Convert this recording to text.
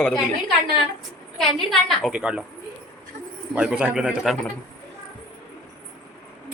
बघा दोघींनी. कॅन्डीड काढणार, कॅन्डीड काढणार. ओके, काढला. बायकोचं ऐकलं नाही तर काय होणार?